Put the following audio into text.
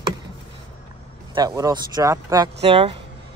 That little strap back there.